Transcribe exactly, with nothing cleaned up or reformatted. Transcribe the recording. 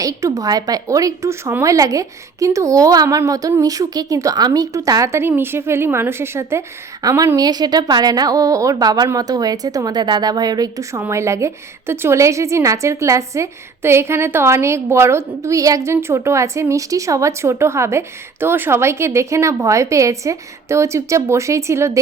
একটু ভয় পায়, ওর একটু সময় লাগে, কিন্তু ও আমার মতন মিশুকে, কিন্তু আমি একটু তাড়াতাড়ি মিশে ফেলি মানুষের সাথে। আমার মেয়ে সেটা পারে না, ও ওর বাবার মতো হয়েছে। তোমাদের দাদা ভাইয়েরও একটু সময় লাগে। তো চলে এসেছি নাচের ক্লাসে। তো এখানে তো অনেক বড়, দুই একজন ছোট আছে, মিষ্টি সবার ছোট হবে। তো সবাইকে দেখে না ভয় পেয়েছে, তো ও চুপচাপ বসেই ছিল।